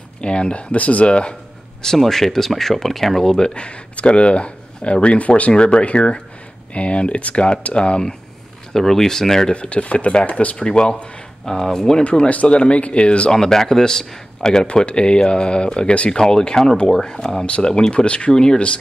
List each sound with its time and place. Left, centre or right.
0.2 s speech: left
2.0 s speech: centre; by 8.2 s left
8.7 s speech: centre
9.5 s speech: left
10.6 s speech: centre
12.0 s speech: left
13.3 s speech: centre; by 16.1 s left
16.1 s speech: centre
18.3 s speech: centre